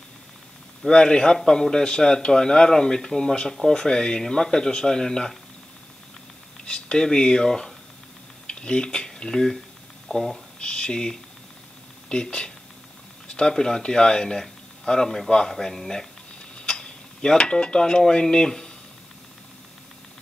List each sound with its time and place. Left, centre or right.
0.8 s speech: centre
6.6 s speech: centre
10.6 s speech: centre
16.5 s cutlery: centre